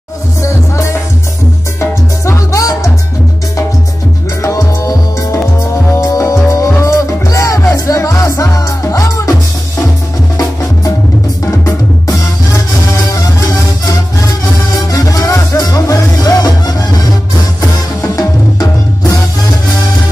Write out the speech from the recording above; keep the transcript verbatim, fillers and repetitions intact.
Ustedes salen. Somos banda. Los Plebes de Masa. ¡Vámonos! Muchísimas gracias, compadrito.